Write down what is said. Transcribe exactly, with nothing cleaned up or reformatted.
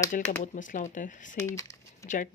काजल का बहुत मसला होता है, सही जेट।